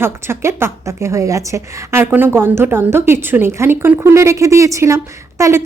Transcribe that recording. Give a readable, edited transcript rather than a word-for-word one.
ঝকঝকে তকতকে হয়ে গেছে, আর কোনো গন্ধ টন্ধ কিচ্ছু নেই। খানিকক্ষণ খুলে রেখে দিয়েছিলাম, তাহলে।